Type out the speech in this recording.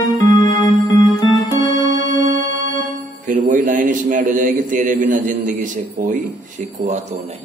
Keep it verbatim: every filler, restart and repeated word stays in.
फिर वही लाइन इसमें ऐड हो जाएगी, तेरे बिना जिंदगी से कोई शिकवा तो नहीं।